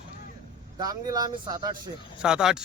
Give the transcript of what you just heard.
दाम दिला आम्ही 700-800. 7-8.